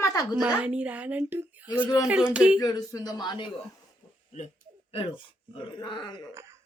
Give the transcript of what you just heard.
తగ్గుతుందా? మాని రానంటుంది. ఇగో చూడండి ఫ్రెండ్స్, ఎట్లా ఏడుస్తుందో మానేగో. లే, ఏడు ఏడు.